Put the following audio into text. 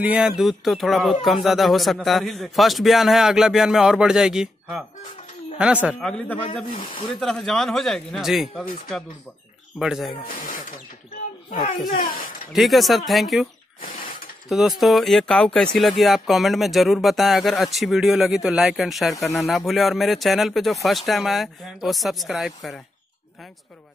लिए हैं, दूध तो थोड़ा बहुत कम ज़्यादा हो सकता है। फर्स्ट बयान है, अगला बयान में और बढ़ जाएगी। हाँ, है ना सर? अगली दफा जब पूरी तरह से जवान हो जाएगी ना जी, तब इसका दूध बढ़ जाएगा। ओके सर, ठीक है sir, thank you. तो दोस्तों ये काऊ कैसी लगी आप कमेंट में ज़रूर बताएं। अगर अच्छी वीडियो लगी तो like and share करना ना भूलें और मेरे चैनल पे जो फर्स्ट टाइम आए वो सब्सक्राइब करें। Thanks for watching.